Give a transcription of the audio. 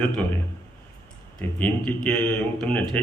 જતો રહે. તે ભીમ કે હું તમને.